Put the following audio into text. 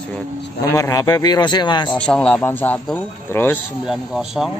Nomor HP piro sih, Mas? 081 Terus? 90.